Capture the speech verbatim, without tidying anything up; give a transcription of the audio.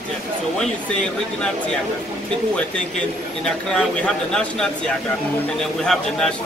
Theatre. So when you say regional theater, people were thinking in Accra we have the National Theatre and then we have the National.